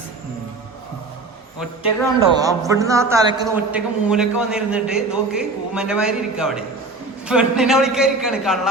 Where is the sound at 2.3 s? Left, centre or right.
Centre.